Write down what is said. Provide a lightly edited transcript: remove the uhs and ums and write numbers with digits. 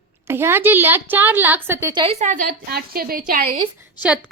ह्या जिल्ह्यात 4,47,842.